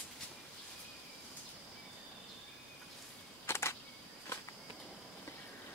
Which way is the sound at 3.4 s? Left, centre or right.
Left.